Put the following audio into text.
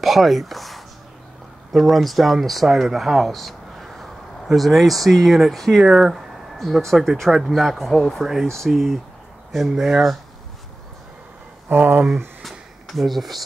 Pipe that runs down the side of the house. There's an AC unit here. It looks like they tried to knock a hole for AC in there. There's a